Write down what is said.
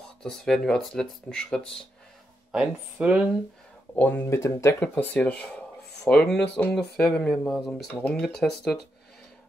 Das werden wir als letzten Schritt einfüllen. Und mit dem Deckel passiert Folgendes ungefähr. Wir haben hier mal so ein bisschen rumgetestet.